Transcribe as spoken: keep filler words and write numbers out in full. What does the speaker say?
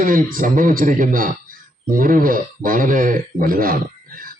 സംഭവിച്ചിരിക്കുന്ന മുറിവ് വളരെ വലുതാണ്.